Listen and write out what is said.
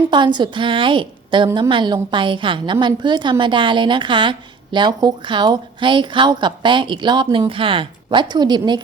ตอนสุดท้ายเติมน้ำมันลงไปค่ะ น้ำมันพืชธรรมดาเลยนะคะ แล้วคลุกเคล้าให้เข้ากับแป้งอีกรอบนึงค่ะ วัตถุดิบใน